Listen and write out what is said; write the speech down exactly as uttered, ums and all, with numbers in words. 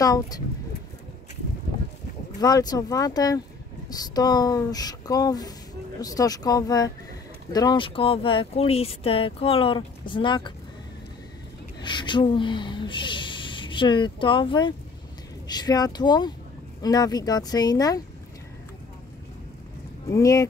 Kształt walcowate, stożkow, stożkowe, drążkowe, kuliste, kolor, znak szczu, szczytowy, światło nawigacyjne, nie.